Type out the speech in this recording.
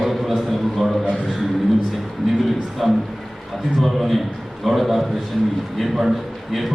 కులస్తులకు Gowda corporation నిధులు ఇస్తాము. అతి త్వరలోనే గౌడ కార్పొరేషన్ని ఏర్పాటు.